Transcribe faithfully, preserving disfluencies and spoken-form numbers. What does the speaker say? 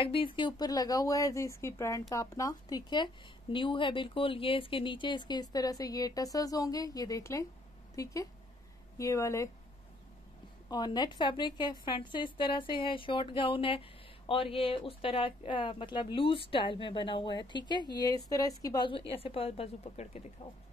भी इसके ऊपर लगा हुआ है जी, इसकी ब्रांड का अपना, ठीक है, न्यू है बिल्कुल। ये इसके नीचे इसके इस तरह से ये टसल्स होंगे, ये देख लें, ठीक है, ये वाले। और नेट फैब्रिक है, फ्रंट से इस तरह से है, शॉर्ट गाउन है और ये उस तरह आ, मतलब लूज स्टाइल में बना हुआ है, ठीक है। ये इस तरह इसकी बाजू, ऐसे बाजू पकड़ के दिखाओ।